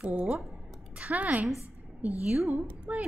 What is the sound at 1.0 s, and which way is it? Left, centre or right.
A woman's voice, right.